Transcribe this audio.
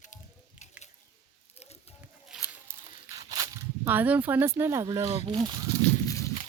अजून फणस नाही लागलो बाबू.